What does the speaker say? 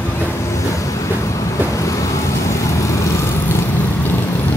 (no speech)